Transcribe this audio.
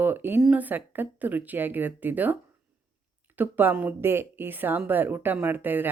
ಇನ್ನೂ ಸಖತ್ತು ರುಚಿಯಾಗಿರುತ್ತಿದು. ತುಪ್ಪ, ಮುದ್ದೆ, ಈ ಸಾಂಬಾರು ಊಟ ಮಾಡ್ತಾಯಿದ್ರೆ.